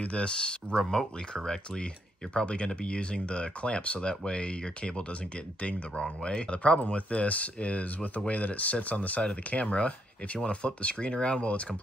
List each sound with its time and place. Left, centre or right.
0.0 s speech: left
2.3 s speech: left
4.1 s speech: centre
6.5 s speech: left